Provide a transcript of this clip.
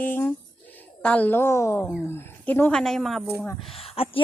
Talong. Kinuha na yung mga bunga. At